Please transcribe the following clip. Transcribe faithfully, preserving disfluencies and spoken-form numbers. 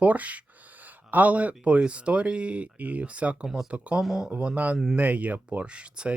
Porsche, але по історії і всякому такому вона не є Porsche. Це